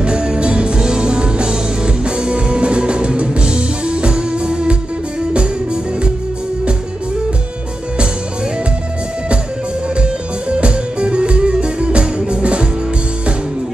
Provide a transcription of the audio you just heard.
Until my love.